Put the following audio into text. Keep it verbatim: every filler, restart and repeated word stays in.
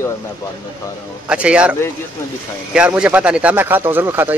और मैं बाद में खा रहा हूँ। अच्छा यार। मेरी किस्मत दिखाएं। यार, मुझे पता नहीं था, मैं खाता हूँ, जरूर खाता हूँ।